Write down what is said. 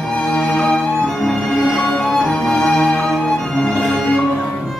(no speech)